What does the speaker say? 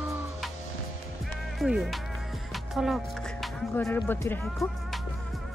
उयो तल गरेर बत्ती राखेको।